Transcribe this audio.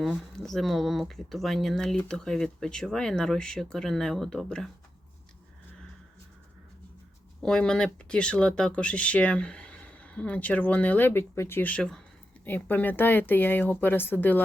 Зимовому квітуванні на літо хай відпочиває, нарощує кореневу добре. Ой, мене потішила також іще червоний лебідь потішив. Як пам'ятаєте, я його пересадила.